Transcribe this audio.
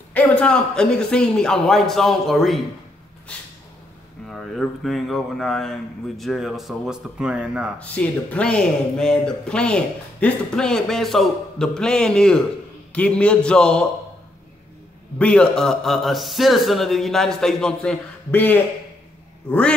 Every time a nigga seen me, I'm writing songs or reading. All right, everything over now and with jail, so what's the plan now? Shit, the plan, man, the plan. This the plan, man. So the plan is, give me a job, be a citizen of the United States, you know what I'm saying? Being rich.